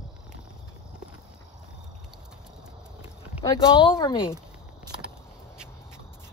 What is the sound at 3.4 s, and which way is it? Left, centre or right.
Speech, centre.